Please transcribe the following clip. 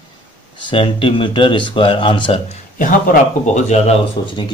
Centimetre square answer. यहाँ पर आपको बहुत ज़्यादा और सोचने की।